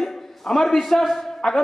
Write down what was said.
আমার বিশ্বাস আগামী।